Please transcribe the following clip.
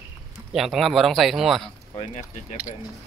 Yang tengah barongsai semua. Kalau ini FCCP ini.